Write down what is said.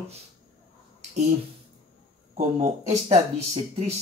Y como esta bisectriz